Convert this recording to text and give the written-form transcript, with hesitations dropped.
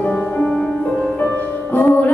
Oh.